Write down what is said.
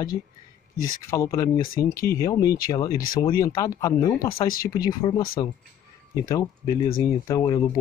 Disse que falou para mim assim que realmente eles são orientados a não passar esse tipo de informação. Então, belezinha, então eu não vou.